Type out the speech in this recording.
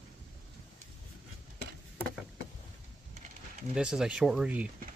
And this is a short review.